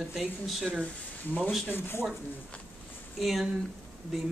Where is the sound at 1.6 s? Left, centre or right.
Left.